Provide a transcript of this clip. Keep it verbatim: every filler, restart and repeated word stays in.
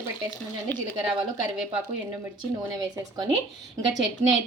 పెట్టేసుకున్నాను. జీలకర్ర ఆవాలు, కరివేపాకు, ఎండుమిర్చి, నూనె వేసేసుకొని ఇంకా చట్నీ.